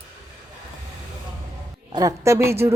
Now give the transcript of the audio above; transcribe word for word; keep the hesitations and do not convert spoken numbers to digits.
రక్తబీజుడు.